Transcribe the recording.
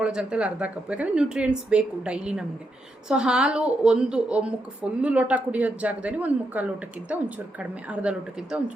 ಜಾಗದಲ್ಲಿ ಅರ್ಧ ಕಪ್ಪು, ಯಾಕಂದರೆ ನ್ಯೂಟ್ರಿಯೆಂಟ್ಸ್ ಬೇಕು ಡೈಲಿ ನಮಗೆ. ಸೊ ಹಾಲು ಒಂದು ಫುಲ್ಲು ಲೋಟ ಕುಡಿಯೋ ಜಾಗದಲ್ಲಿ ಒಂದು ಮುಕ್ಕಾಲು ಲೋಟಕ್ಕಿಂತ ಒಂಚೂರು ಕಡಿಮೆ, ಅರ್ಧ ಲೋಟಕ್ಕಿಂತ ಒಂಚೂರು.